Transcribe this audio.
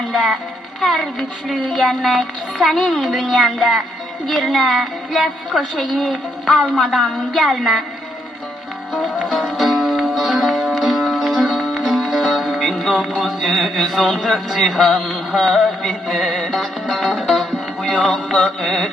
Her güçlüyü yenmek senin bünyende. Girne, Lefkoşe'yi almadan gelme. 1914 Cihan Harbi'nde bu yolda.